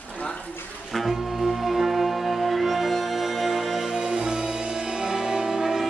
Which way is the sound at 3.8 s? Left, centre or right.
Centre.